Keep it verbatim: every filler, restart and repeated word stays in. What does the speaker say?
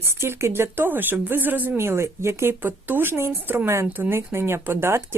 Тільки для того, щоб ви зрозуміли, який потужний інструмент уникнення податків.